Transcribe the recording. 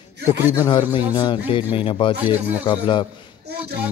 तकरीबन हर महीना 1.5 महीना बाद ये मुकाबला।